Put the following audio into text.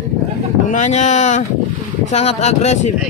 Tunanya sangat agresif.